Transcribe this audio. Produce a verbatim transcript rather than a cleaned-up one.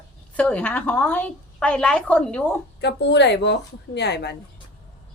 เสยหาหอย ไปหลายคนอยู่ กระปูได้บ่คุณยายบัดนี้